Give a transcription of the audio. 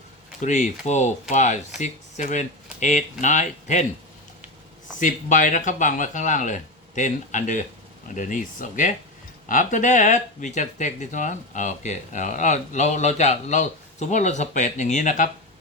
Three, four, five, six, seven, eight, nine, 10 10ใบนะครับวางไว้ข้างล่างเลย 10 underneath. Okay, after that we just take this one. โอเคเราสมมติเรา spread อย่างนี้นะครับ